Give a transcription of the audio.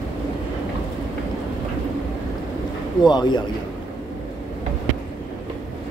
वो आ गई, आ गई।